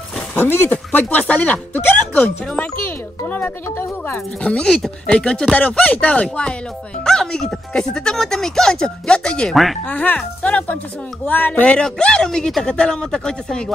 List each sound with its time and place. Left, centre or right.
0.4 s speech: left
3.3 s speech: left
4.6 s a woman's voice: centre
9.5 s speech: centre
9.8 s a woman's voice: left; by 13.7 s centre